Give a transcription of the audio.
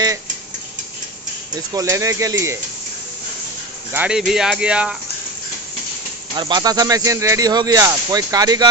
इसको लेने के लिए गाड़ी भी आ गया और बतासा मशीन रेडी हो गया। कोई कारीगर।